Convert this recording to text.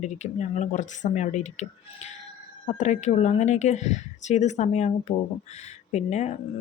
ഇരിക്കും. ഞങ്ങളും കുറച്ച് സമയം അവിടെ ഇരിക്കും. അത്രയൊക്കെ ഉള്ളൂ. അങ്ങനെയൊക്കെ ചെയ്ത് സമയം അങ്ങ് പോകും. പിന്നെ.